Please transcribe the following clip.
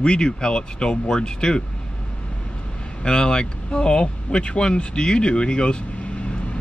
We do pellet stove boards too. And I'm like, oh, which ones do you do? And he goes,